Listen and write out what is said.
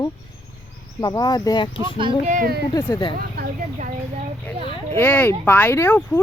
বাবা দেখ কি সুন্দর ফুল ফুটেছে দেখ। এই বাইরেও ফুল।